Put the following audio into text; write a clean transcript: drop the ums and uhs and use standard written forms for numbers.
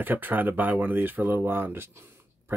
I kept trying to buy one of these for a little while and just